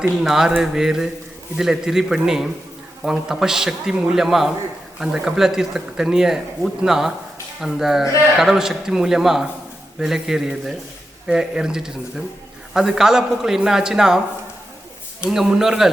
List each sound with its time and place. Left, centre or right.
0.2 s speech: centre
15.3 s speech: centre